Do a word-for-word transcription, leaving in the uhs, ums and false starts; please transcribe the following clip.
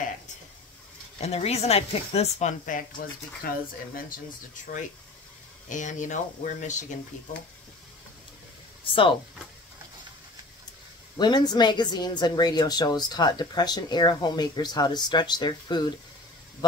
Fact. And the reason I picked this fun fact was because it mentions Detroit, and you know, we're Michigan people. So, women's magazines and radio shows taught Depression-era homemakers how to stretch their food.